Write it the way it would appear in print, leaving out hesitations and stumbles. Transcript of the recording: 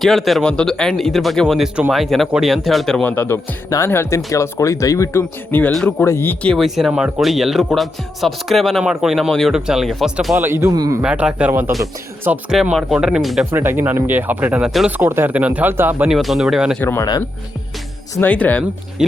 ಕೇಳ್ತಾ ಇರುವಂಥದ್ದು. ಆ್ಯಂಡ್ ಇದ್ರ ಬಗ್ಗೆ ಒಂದಿಷ್ಟು ಮಾಹಿತಿಯನ್ನು ಕೊಡಿ ಅಂತ ಹೇಳ್ತಿರುವಂಥದ್ದು. ನಾನು ಹೇಳ್ತೀನಿ, ಕೇಳಿಸ್ಕೊಳ್ಳಿ. ದಯವಿಟ್ಟು ನೀವೆಲ್ಲರೂ ಕೂಡ eKYCನ ಮಾಡ್ಕೊಳ್ಳಿ. ಎಲ್ಲರೂ ಕೂಡ ಸಬ್ಸ್ಕ್ರೈಬನ್ನು ಮಾಡ್ಕೊಳ್ಳಿ ನಮ್ಮ ಒಂದು ಯೂಟ್ಯೂಬ್ ಚಾನಲ್ಗೆ. First of all ಇದು ಮ್ಯಾಟ್ರ್ ಆಗ್ತಾ ಇರುವಂಥದ್ದು. ಸಬ್ಸ್ಕ್ರೈಬ್ ಮಾಡ್ಕೊಂಡ್ರೆ ನಿಮ್ಗೆ ಡೆಫಿನೆಟ್ ಆಗಿ ನಾನು ನಿಮಗೆ ಅಪ್ಡೇಟನ್ನು ತಿಳಿಸ್ಕೊಡ್ತಾ ಇರ್ತೀನಿ ಅಂತ ಹೇಳ್ತಾ, ಬನ್ನಿ, ಇವತ್ತೊಂದು ವಿಡಿಯೋವನ್ನು ಶುರು ಮಾಡೋಣ ಸ್ನೇಹಿತರೆ.